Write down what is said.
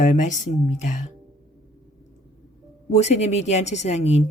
말씀입니다. 모세는 미디안 제사장인